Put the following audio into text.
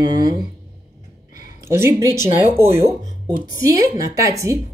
Ozwi bleach na yo oyo otie na kati.